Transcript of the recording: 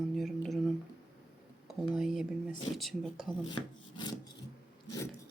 Anlıyorum Duru'nun kolay yiyebilmesi için bakalım.